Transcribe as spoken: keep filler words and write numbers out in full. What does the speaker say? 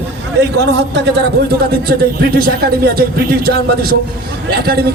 এই গণহত্যাকে যারা বৈধতা দিচ্ছে, যে ব্রিটিশ একাডেমি, যে ব্রিটিশ জায়নবাদী একাডেমি।